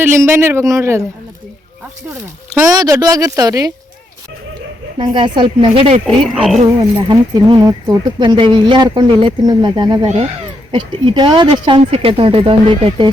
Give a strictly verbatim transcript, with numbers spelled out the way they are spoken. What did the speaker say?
ಲಿಂಬೆಹಣ್ಣು ಇರ್ಬೇಕು ನೋಡ್ರಿ ಅದು. ಹಾಂ, ದೊಡ್ಡವಾಗಿರ್ತಾವ್ರಿ. ನಂಗೆ ಸ್ವಲ್ಪ ನೆಗಡಿ ಐತ್ರಿ, ಆದರೂ ಒಂದು ಹಣ್ಣು ತಿನ್ನು. ತೋಟಕ್ಕೆ ಬಂದೇವಿ, ಇಲ್ಲೇ ಹರ್ಕೊಂಡು ಇಲ್ಲೇ ತಿನ್ನೋದು ಮಜಾನ ಬೇರೆ. ಎಷ್ಟು ಇದಾದಷ್ಟು ಚಂದ ಸಿಕ್ಕೈತೆ ನೋಡ್ರಿ ಇದು ಒಂದು.